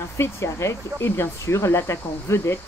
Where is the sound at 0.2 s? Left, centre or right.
Left.